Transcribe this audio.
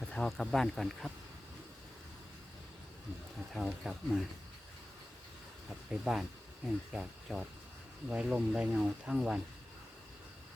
เทากลับบ้านก่อนครับ เทากลับมา กลับไปบ้านเนื่องจากจอด ไว้ลมไว้เงาทั้งวัน